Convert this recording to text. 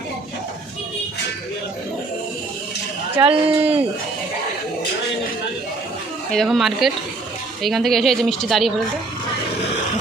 চল। এই দেখো মার্কেট, এইখান থেকে এসে এই যে মিষ্টি দাঁড়িয়ে পড়েছে।